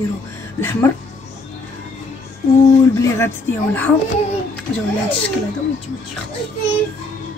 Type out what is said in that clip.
الأحمر، والبليغات ديالها جاو على هذا الشكل هذا. ويتي ويتي أختي.